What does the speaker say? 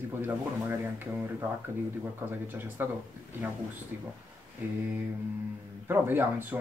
Tipo di lavoro, magari anche un repack di qualcosa che già c'è stato in acustico. Però vediamo, insomma.